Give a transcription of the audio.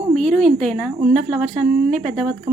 మీరు ఇంతేనా? ఉన్న ఫ్లవర్స్ అన్నీ పెద్ద బతుకమ్మ.